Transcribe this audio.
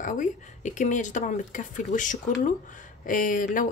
قوي. الكمية دي طبعا بتكفي الوش كله. لو.